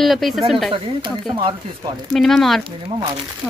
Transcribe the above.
Pieces ఉంటాయి. వస్తుంది, కనీసం ఆరు తీసుకోవాలి. మినిమం ఆరు. మినిమం ఆరు.